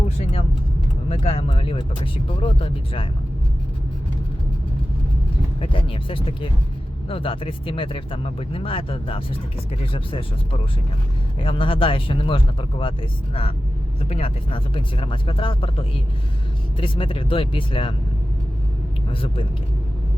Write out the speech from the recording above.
Порушенням. Вмикаємо лівий показчик повороту, об'їжджаємо. Хоча ні, все ж таки, ну да, 30 метрів там, мабуть, немає, то да, все ж таки, скоріше за все, що з порушенням. Я вам нагадаю, що не можна зупинятись на зупинці громадського транспорту і 30 метрів до і після зупинки.